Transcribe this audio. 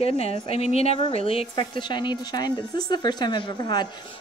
Goodness. I mean, you never really expect a shiny to shine, but this is the first time I've ever had